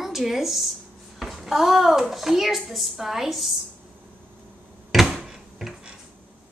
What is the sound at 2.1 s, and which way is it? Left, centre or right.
A woman's voice, centre.